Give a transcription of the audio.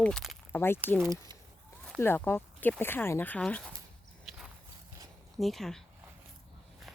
ลูกเอาไว้กิน เหลือก็เก็บไปขายนะคะ นี่ค่ะ